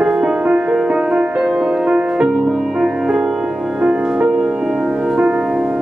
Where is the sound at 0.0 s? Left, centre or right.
Centre.